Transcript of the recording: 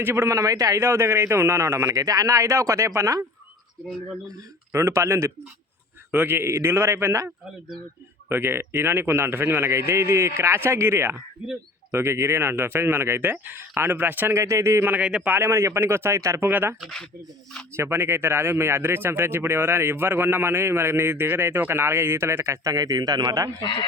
ఇప్పుడు మనం అయితే ఐదవ దగ్గర అయితే ఉన్నాను మనకైతే. అన్న, ఐదవ కొత్త చెప్పన్నా? రెండు పళ్ళు ఉంది. ఓకే, డెలివరీ అయిపోయిందా? ఓకే, ఈనానికి ఉందంట ఫ్రెండ్స్ మనకైతే. ఇది క్రాచా గిరియా? ఓకే, గిరి అని అంటున్నారు ఫ్రెండ్స్ మనకైతే. అండ్ ప్రస్తుతానికి అయితే ఇది మనకైతే పాలేమని చెప్పడానికి వస్తాయి తరపు కదా, చెప్పడానికి అయితే రాదు. మీ అదృష్టం ఫ్రెండ్స్. ఇప్పుడు ఎవరైనా ఎవరు కొన్నామని మనకి నీ దగ్గర అయితే ఒక 4-5 ఈతలు అయితే ఖచ్చితంగా అయితే ఇంత అనమాట.